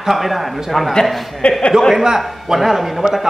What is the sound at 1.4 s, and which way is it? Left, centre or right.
Speech, left.